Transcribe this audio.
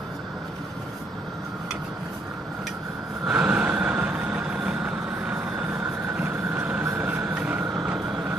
(no speech)